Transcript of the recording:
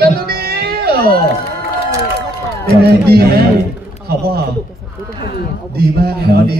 กันนิว เป็นไงดีไหม 好不好？ ดีมากเลยเนาะดี。